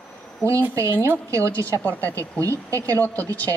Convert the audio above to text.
Un impegno che oggi ci ha portati qui e che l'8 dicembre.